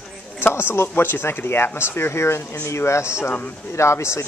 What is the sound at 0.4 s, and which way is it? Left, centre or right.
Speech, left.